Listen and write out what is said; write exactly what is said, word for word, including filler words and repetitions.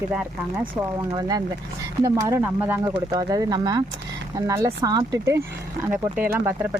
தான் இருக்காங்க. ஸோ அவங்க வந்து அந்த இந்த மரம் நம்ம தாங்க கொடுத்தோம். அதாவது நம்ம நல்லா சாப்பிட்டுட்டு அந்த கொட்டையெல்லாம் பத்திரப்படுத்தி.